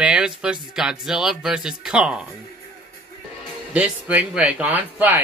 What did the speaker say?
Bears vs. Godzilla vs. Kong. This spring break on Friday.